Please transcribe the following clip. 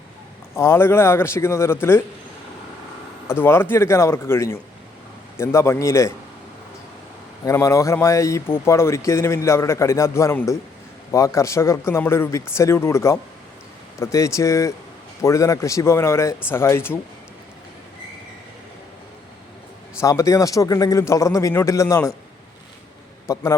ആളുകളെ ആകർഷിക്കുന്ന തരത്തിൽ അത് വളർത്തിയെടുക്കാൻ അവർക്ക് കഴിഞ്ഞു. എന്താ ഭംഗിയില്ലേ! അങ്ങനെ മനോഹരമായ ഈ പൂപ്പാടം ഒരുക്കിയതിന് പിന്നിൽ അവരുടെ കഠിനാധ്വാനമുണ്ട്. അപ്പോൾ ആ കർഷകർക്ക് നമ്മുടെ ഒരു ബിഗ് സല്യൂട്ട് കൊടുക്കാം. പ്രത്യേകിച്ച് പൊഴുതന കൃഷിഭവൻ അവരെ സഹായിച്ചു. സാമ്പത്തിക നഷ്ടമൊക്കെ ഉണ്ടെങ്കിലും തളർന്ന് പിന്നോട്ടില്ലെന്നാണ് പത്മനാഭ.